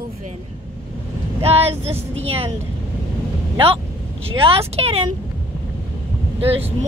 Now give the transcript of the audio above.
Guys, this is the end. Nope, just kidding. There's more.